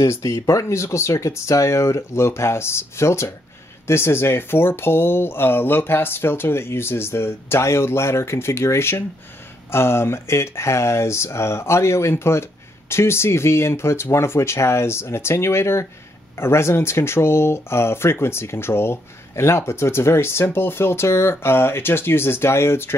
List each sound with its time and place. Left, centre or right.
0.1 s speech: left